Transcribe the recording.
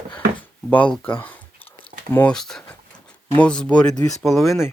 Балка, мост. Мост в зборі 2,5.